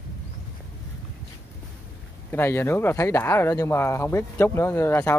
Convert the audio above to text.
Cái này giờ nước là thấy đã rồi đó, nhưng mà không biết chút nữa ra sao.